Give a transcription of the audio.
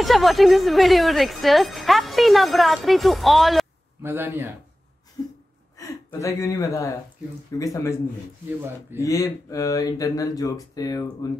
For watching this video, Ricksters. Happy Navratri to all. मज़ा नहीं आया। पता क्यों नहीं मज़ा आया? क्यों? क्योंकि समझ नहीं आई। ये बात भी है। ये इंटरनल जोक्स थे उन।